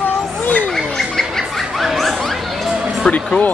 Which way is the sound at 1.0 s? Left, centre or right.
Centre.